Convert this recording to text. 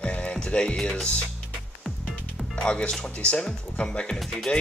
And today is August 27th. We'll come back in a few days.